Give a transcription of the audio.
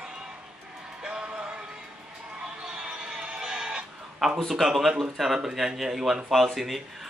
Aku suka banget loh cara bernyanyi Iwan Fals ini.